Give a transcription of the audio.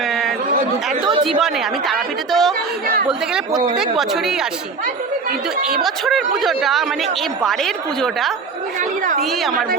এত জীবনে আমি তারাপীঠে তো বলতে গেলে প্রত্যেক বছরই আসি, কিন্তু এবছরের পুজোটা মানে এবারের পুজোটা সত্যিই আমার।